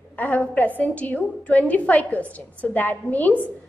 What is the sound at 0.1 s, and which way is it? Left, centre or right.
A woman's voice, centre.